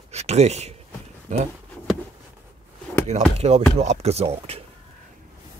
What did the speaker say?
Strich. Ne? Den habe ich, glaube ich, nur abgesaugt.